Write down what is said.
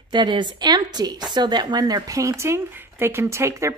that is empty so that when they're painting, they can take their